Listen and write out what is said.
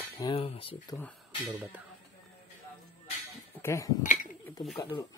Ya, masih utuh, baru datang. Oke, kita buka dulu.